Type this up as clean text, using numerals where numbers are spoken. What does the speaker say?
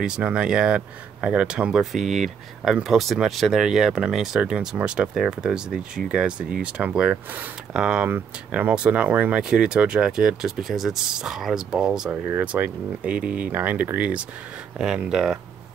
Nobody's known that yet. I got a Tumblr feed. I haven't posted much to there yet, but I may start doing some more stuff there for those of you guys that use Tumblr. And I'm also not wearing my Kirito jacket just because it's hot as balls out here. It's like 89 degrees, and